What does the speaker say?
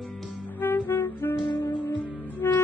(no speech)